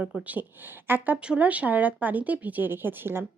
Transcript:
করছি। 1 কাপ ছোলার সারা রাত পানিতে ভিজিয়ে রেখেছিলাম।